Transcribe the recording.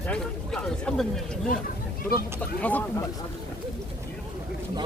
300명 중에 그런 분 딱 5분만 있어요.